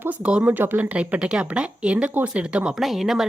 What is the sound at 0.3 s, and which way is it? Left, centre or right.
Speech, centre.